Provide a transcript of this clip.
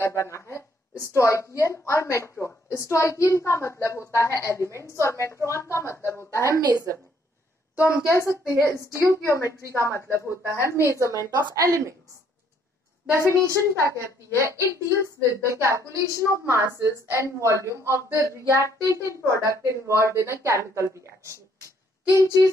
बना है, स्टोइकियन और मेट्रॉन। स्टोइकियन का मतलब होता है एलिमेंट्स और मेट्रॉन का मतलब होता है मेजरमेंट। तो हम कह सकते हैं स्टोइकियोमेट्री का मतलब होता है measurement of elements. Definition क्या कहती है? It deals with the calculation of masses and volume of the reactant and product involved in a chemical reaction. किन चीज